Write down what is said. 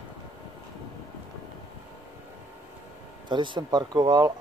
Tady jsem parkoval.